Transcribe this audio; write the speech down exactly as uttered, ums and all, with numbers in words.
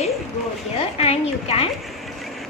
Go here and you can.